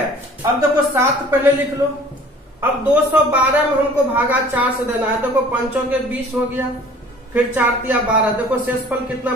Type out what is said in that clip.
अब देखो 7 पहले लिख लो। अब 212 में हमको भागा 4 से देना है। देखो पंचों के 20 हो गया, फिर 4 तिया 12, देखो शेषफल कितना।